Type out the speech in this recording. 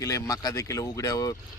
आहे, मका देखील उघड्यावर.